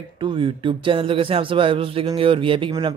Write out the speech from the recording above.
To YouTube channel. तो कैसे आप सब देखेंगे और वीआईपी की मैंने।